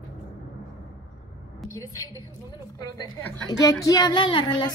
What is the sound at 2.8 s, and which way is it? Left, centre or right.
A woman's voice, centre.